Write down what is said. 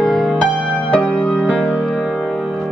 (no speech)